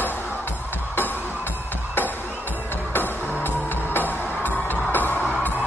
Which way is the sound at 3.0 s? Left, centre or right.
Left.